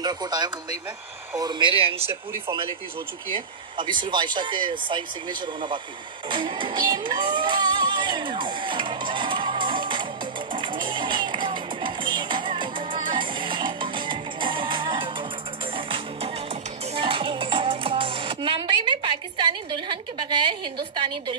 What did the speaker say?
Court आया मुंबई में और मेरे एंड से पूरी फॉर्मेलिटीज हो चुकी हैं। अभी सिर्फ आयशा के साइन सिग्नेचर होना बाकी है। मुंबई में पाकिस्तानी दुल्हन के बगैर हिंदुस्तानी दुल्हन।